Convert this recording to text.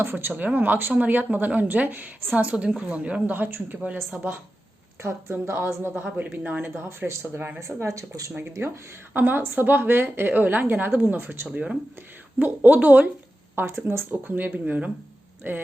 Fırçalıyorum ama akşamları yatmadan önce Sensodyne kullanıyorum. Daha çünkü böyle sabah kalktığımda ağzımda daha böyle bir nane, daha fresh tadı vermesi daha çok hoşuma gidiyor. Ama sabah ve öğlen genelde bununla fırçalıyorum. Bu Odol artık nasıl okunuyor bilmiyorum.